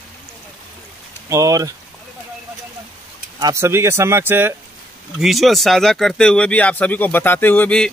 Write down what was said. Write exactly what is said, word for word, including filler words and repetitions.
और आप सभी के समक्ष विजुअल साझा करते हुए भी, आप सभी को बताते हुए भी।